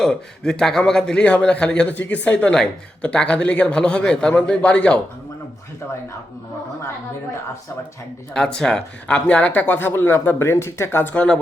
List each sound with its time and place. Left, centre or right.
0.0 s a man's voice: centre
8.3 s a man's voice: centre; by 11.1 s left
11.1 s a man's voice: centre